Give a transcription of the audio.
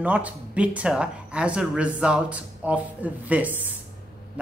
Not bitter as a result of this.